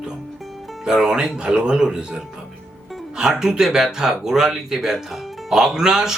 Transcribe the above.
তারা অনেক ভালো ভালো রেজাল্ট পাবে। হাঁটুতে ব্যথা, গোড়ালিতে ব্যথা, অগ্নাশয়।